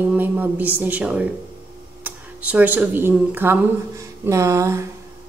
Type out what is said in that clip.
May mga business siya or source of income na.